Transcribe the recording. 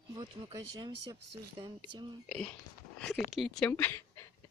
Вот мы качаемся, обсуждаем тему. Какие темы?